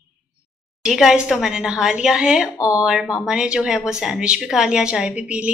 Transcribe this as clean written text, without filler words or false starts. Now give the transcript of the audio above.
जी guys, तो मैंने नहा लिया है और मामा ने जो है वो सैंडविच भी खा लिया, चाय भी पी ली।